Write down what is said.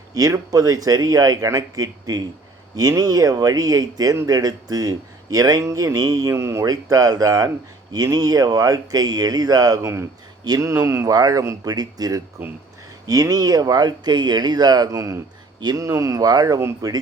இருப்பதை சரியாய் கணக்கிட்டு இனிய வழியை தேர்ந்தெடுத்து இறங்கி நீயும் உழைத்தால்தான் இனிய வாழ்க்கை எளிதாகும், இன்னும் வாழவும் பிடித்திருக்கும். இனிய வாழ்க்கை எளிதாகும், இன்னும் வாழவும்.